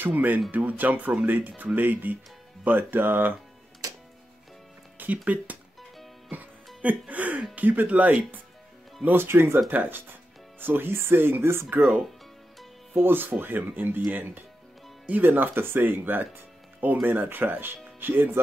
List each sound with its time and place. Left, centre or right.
0.1 s speech: right
4.9 s speech: right
9.1 s speech: right
9.7 s speech: right
13.0 s speech: right
17.2 s speech: right